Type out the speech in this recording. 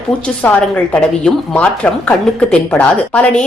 பூச்சு சாரங்கள் தடவியும் மாற்றம் கண்ணுக்கு தென்படாது. பல.